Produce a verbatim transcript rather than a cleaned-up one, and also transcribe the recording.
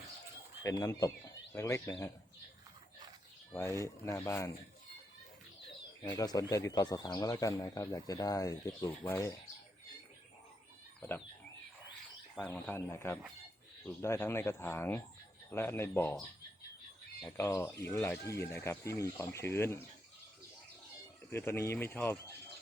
เป็นน้ำตกเล็กๆนะฮะ ไว้หน้าบ้าน ยังไงก็สนใจติดต่อสอบถามก็แล้วกันนะครับ อยากจะได้ไปปลูกไว้ ประดับ บ้านของท่านนะครับ ปลูกได้ทั้งในกระถางและในบ่อ แล้วก็อีกหลายที่นะครับที่มีความชื้น พืชตัวนี้ไม่ชอบ